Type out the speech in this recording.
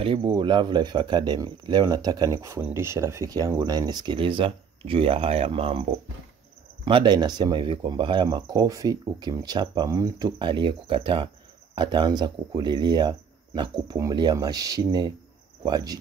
Karibu Love Life Academy. Leo nataka nikufundishe rafiki yangu unayenisikiliza juu ya haya mambo. Mada inasema hivi kwamba haya makofi ukimchapa mtu aliyekukataa ataanza kukulilia na kupumulia mashine kwa ajili.